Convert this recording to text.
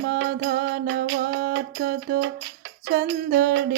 సమాధాన వార్తతో సందడి.